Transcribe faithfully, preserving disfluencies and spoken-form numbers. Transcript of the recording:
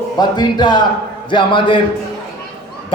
বা তিনটা যে আমাদের।